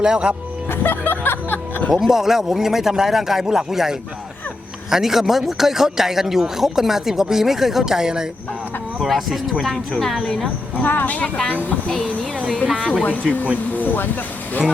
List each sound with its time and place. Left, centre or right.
0.0 s a man's voice: centre
0.7 s music: left
1.9 s a man's voice: centre
9.0 s speech: centre
10.8 s speech: left
11.9 s speech: left
13.7 s speech: left